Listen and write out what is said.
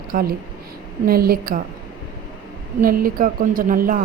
தக்காளி, நெல்லிக்காய் கொஞ்சம் நல்லா.